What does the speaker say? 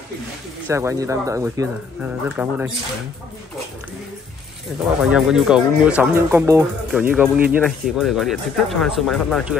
Xe của anh thì đang đợi ngoài kia rồi. Rất cảm ơn anh. Đấy. Các bác và anh em có nhu cầu mua sắm những combo kiểu như G1000 như này thì có thể gọi điện trực tiếp cho hai số máy hotline.